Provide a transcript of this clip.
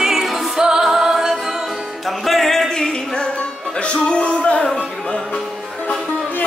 Do fado. Também Ardina ajuda o irmão.